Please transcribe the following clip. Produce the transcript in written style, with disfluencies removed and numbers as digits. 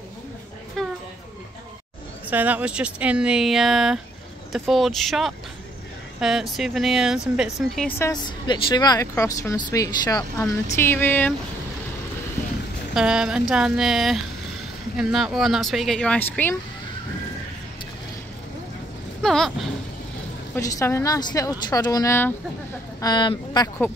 So that was just in the Forge shop, souvenirs and bits and pieces. Literally right across from the sweet shop and the tea room. And down there in that one, that's where you get your ice cream. But we're just having a nice little trottle now, back up.